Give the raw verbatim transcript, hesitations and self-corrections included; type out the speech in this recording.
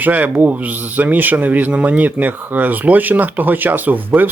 Вже був замішаний в різноманітних злочинах того часу, вбивствах.